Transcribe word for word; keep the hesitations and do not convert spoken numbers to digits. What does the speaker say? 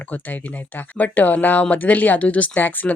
ಮಾಡ್ಕೋತಾ ಇದ್ದೀನಿ ಆಯ್ತಾ. ಬಟ್ ನಾವು ಮಧ್ಯದಲ್ಲಿ ಅದು ಇದು ಸ್ನಾಕ್ಸ್.